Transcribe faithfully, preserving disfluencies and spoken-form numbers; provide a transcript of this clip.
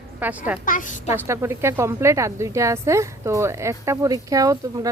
পাঁচটা। পাঁচটা। পাঁচটা পরীক্ষা কমপ্লিট, আর দুইটা আছে। তো একটা পরীক্ষাও তোমরা।